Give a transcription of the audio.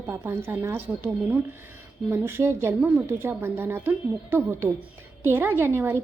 पापांचा नाश होतो, म्हणून मनुष्य जन्ममृत्यूच्या बंधनातून मुक्त होतो. 13 जानेवारी.